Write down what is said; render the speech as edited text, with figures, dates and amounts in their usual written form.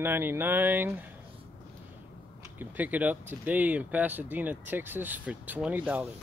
99. You can pick it up today in Pasadena, Texas for $20.